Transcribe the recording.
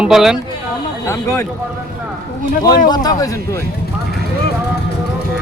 বলেন। কত কইছেন কই?